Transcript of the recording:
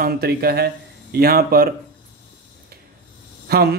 तरीका है। यहाँ पर हम।